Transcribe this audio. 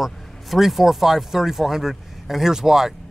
345-3400, and here's why.